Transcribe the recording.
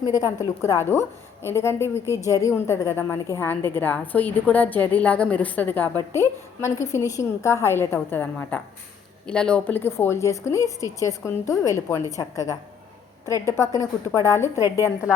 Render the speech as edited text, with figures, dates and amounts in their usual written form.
మీదకి అంత లుక్ రాదు, ఎందుకంటే ఇవి జరీ ఉంటుంది కదా మనకి హ్యాండ్ దగ్గర. సో ఇది కూడా జరీ లాగా మెరుస్తుంది కాబట్టి మనకి ఫినిషింగ్ ఇంకా హైలైట్ అవుతుంది అనమాట. ఇలా లోపలికి ఫోల్డ్ చేసుకుని స్టిచ్ చేసుకుంటూ వెళ్ళిపోండి చక్కగా. థ్రెడ్ పక్కన కుట్టుపడాలి. థ్రెడ్ ఎంత.